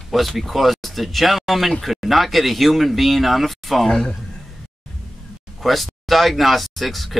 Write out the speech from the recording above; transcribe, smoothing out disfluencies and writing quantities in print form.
was because the gentleman could not get a human being on the phone. Quest Diagnostics could